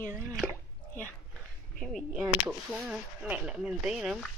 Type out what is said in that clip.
Như thế này nha. Cái bị tụt xuống nữa, mẹ đợi mình tí nữa.